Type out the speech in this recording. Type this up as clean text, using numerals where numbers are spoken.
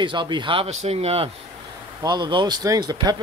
I'll be harvesting all of those things, the pepper.